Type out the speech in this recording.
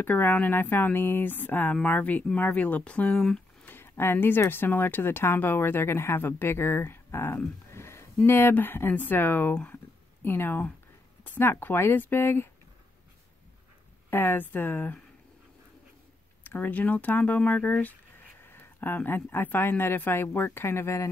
Look around and I found these Marvy LePlume, and these are similar to the Tombow where they're going to have a bigger nib, and so, you know, it's not quite as big as the original Tombow markers. And I find that if I work kind of at an